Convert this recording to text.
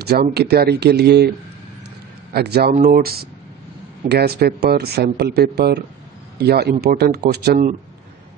Exam की तैयारी के लिए exam notes, guess paper, sample paper या इम्पोर्टेंट क्वेश्चन।